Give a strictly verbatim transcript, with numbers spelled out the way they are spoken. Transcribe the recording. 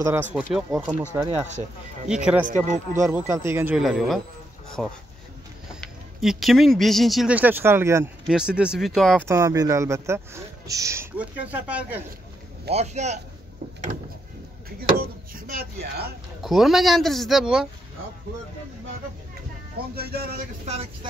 Расход yo'q, orqa мост lari yaxshi. И краска bo'lib, удар bo'lib kaltaygan joylari yo'q, a? Xo'p. ikki ming beshinchi yilda ishlab chiqarilgan Mercedes Vito avtomobili albatta. O'tgan safargi mashina qilgizib chiqmadi ya. Ko'rmagandirsizda bu. Ya ko'rdim, nimaga Qondaylar haligi stari.